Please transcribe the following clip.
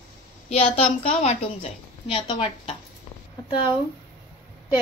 हे आतां आमकां वांटूंक जाय. हे आतां वांट्टा. आतां हांव.